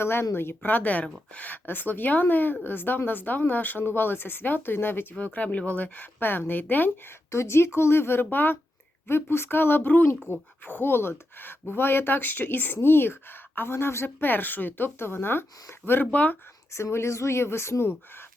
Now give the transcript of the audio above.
Вселенної, прадерево. Слов'яни здавна-здавна шанували це свято і навіть виокремлювали певний день, тоді, коли верба випускала бруньку в холод. Буває так, що і сніг, а вона вже першою, тобто вона, верба, символізує весну.